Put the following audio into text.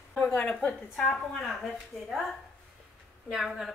We're going to put the top on. I lift it up. Now we're going to